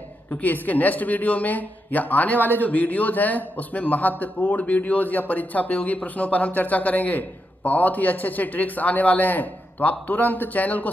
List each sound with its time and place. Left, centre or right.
0.3 s speech: left